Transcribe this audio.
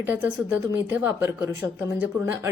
पिठाचा सुद्धा तुम्ही इथे वापर करू शकता, म्हणजे पूर्ण.